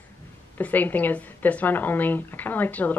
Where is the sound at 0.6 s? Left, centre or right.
Left.